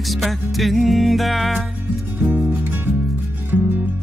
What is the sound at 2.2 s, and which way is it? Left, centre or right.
Music, right.